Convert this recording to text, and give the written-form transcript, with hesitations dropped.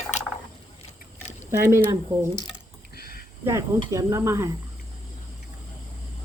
ไปแม่น้ำโขง ได้ของเจียมแล้วมาให้